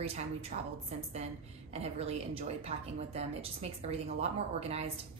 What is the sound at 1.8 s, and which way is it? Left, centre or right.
Speech, right.